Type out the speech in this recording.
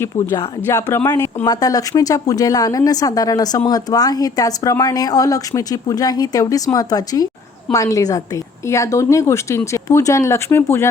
पूजा. ज्याप्रमाणे माता लक्ष्मीच्या पूजेला अनन्यसाधारण असं महत्त्व आहे, त्याचप्रमाणे अलक्ष्मीची पूजा ही तेवढीच महत्त्वाची मानली जाते. या दोन्ही गोष्टींचे पूजन लक्ष्मीपूजन.